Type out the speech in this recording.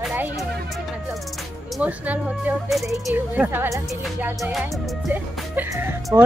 बड़ा ही मतलब इमोशनल होते होते रह गई हूँ, ऐसा वाला फीलिंग आ गया है मुझे। और।